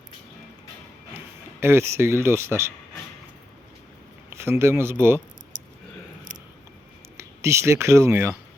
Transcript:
Evet sevgili dostlar. Fındığımız bu. Dişle kırılmıyor.